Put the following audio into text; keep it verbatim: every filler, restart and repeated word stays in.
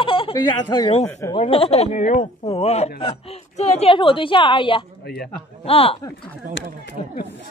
这丫头有福，这没有福啊！这个这个是我对象，二爷。二爷。嗯。